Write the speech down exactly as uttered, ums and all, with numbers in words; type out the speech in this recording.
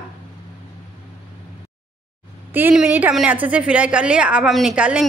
तीन मिनट हमने अच्छे से फ्राई कर लिया। अब हम निकाल लेंगे।